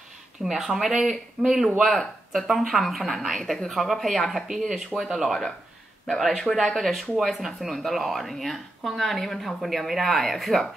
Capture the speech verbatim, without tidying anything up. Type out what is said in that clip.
ถึงแม้เขาไม่ได้ไม่รู้ว่าจะต้องทำขนาดไหน แต่คือเขาก็พยายาม happy ที่จะช่วยตลอดอะแบบอะไรช่วยได้ก็จะช่วยสนับสนุนตลอดอย่างเงี้ยเพราะงานนี้มันทำคนเดียวไม่ได้อะคือแบบ